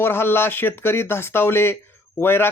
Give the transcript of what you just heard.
हल्ला, शेतकरी धास्तावले. वैरा.